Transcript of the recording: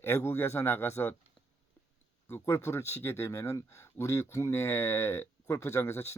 외국에서 나가서 그 골프를 치게 되면은 우리 국내 골프장에서 치는